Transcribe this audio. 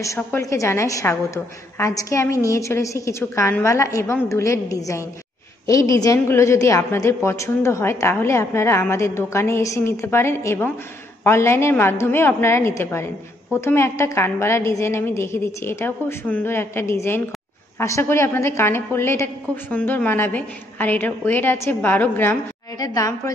সকলকে জানাই স্বাগত। আজকে আমি নিয়ে চলেছি কিছু কানবালা এবং দুলের ডিজাইন। এই ডিজাইনগুলো যদি আপনাদের পছন্দ হয় তাহলে আপনারা আমাদের দোকানে এসে নিতে পারেন এবং অনলাইনের মাধ্যমেও আপনারা নিতে পারেন। প্রথমে একটা কানবালা ডিজাইন আমি দেখিয়ে দিচ্ছি। এটাও খুব সুন্দর একটা ডিজাইন, আশা করি আপনাদের কানে পড়লে এটা খুব সুন্দর মানাবে। আর এটার ওয়েট আছে 12 গ্রাম, আর এটার দাম।